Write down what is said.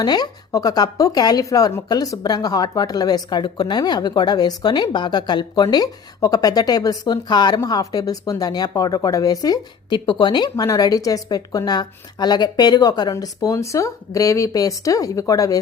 ఒక cup cauliflower ముక్కలు శుభ్రంగా హాట్ వాటర్లో వేసి కడుక్కున్నవి, అవి కూడా వేసుకొని బాగా కలుపుకోండి. ఒక పెద్ద టేబుల్ స్పూన్ కారం, half table spoon ధనియా పౌడర్ కూడా వేసి తిప్పుకొని మనం రెడీ చేసి పెట్టుకున్న అలాగే పెరుగు ఒక 2 spoons, gravy paste ఇవి కూడా.